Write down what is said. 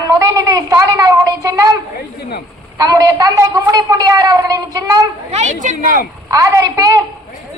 உதயநிதி ஸ்டாலின் அவர்களுடைய சின்னம், நம்முடைய தந்தை கும்மிடிப்பூண்டியார் அவர்களின் சின்னம் ஆதரிப்பேன்.